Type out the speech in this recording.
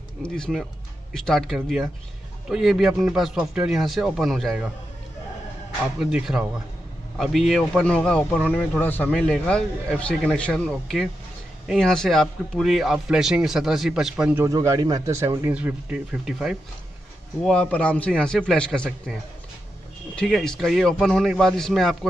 जिसमें स्टार्ट कर दिया तो ये भी अपने पास सॉफ्टवेयर यहाँ से ओपन हो जाएगा, आपको दिख रहा होगा। अभी ये ओपन होगा, ओपन होने में थोड़ा समय लेगा। FC connection okay, यहाँ से आपकी पूरी आप फ्लैशिंग 17C55 जो जो गाड़ी में आता है 1755, वो आप आराम से यहाँ से फ्लैश कर सकते हैं, ठीक है। इसका ये ओपन होने के बाद इसमें आपको।